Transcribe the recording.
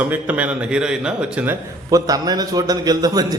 సంయుక్త Menon heroine వచ్చింది. తన్నైనా చూడడానికి వెళ్దామని.